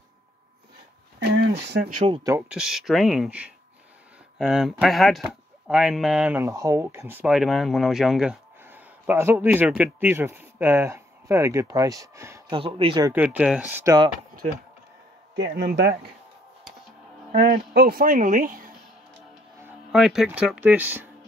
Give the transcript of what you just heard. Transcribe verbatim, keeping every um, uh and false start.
And Essential Doctor Strange. Um, I had Iron Man and the Hulk and Spider-Man when I was younger, but I thought these are good. These were uh, fairly good price. So I thought these are a good uh, start to getting them back. And oh, finally, I picked up this.